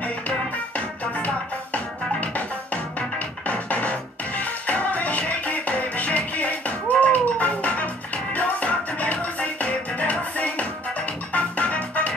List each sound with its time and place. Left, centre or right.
0.7 s music: left